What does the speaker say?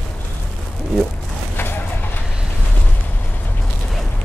よ。